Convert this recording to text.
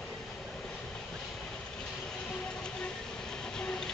(no speech)